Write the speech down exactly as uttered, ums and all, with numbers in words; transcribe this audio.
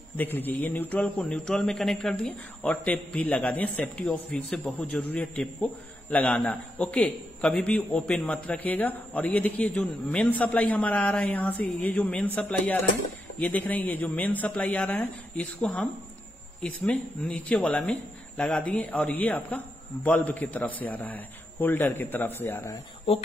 देख लीजिए ये न्यूट्रल को न्यूट्रल में कनेक्ट कर दिए और टेप भी लगा दिए। Safety of view से बहुत जरूरी है टेप को लगाना। ओके, कभी भी ओपन मत रखिएगा। और ये देखिए जो मेन सप्लाई हमारा आ रहा है यहाँ से, ये जो मेन सप्लाई आ रहा है, ये देख रहे हैं, ये जो मेन सप्लाई आ रहा है इसको हम इसमें नीचे वाला में लगा दिए और ये आपका बल्ब की तरफ से आ रहा है, होल्डर की तरफ से आ रहा है। ओके।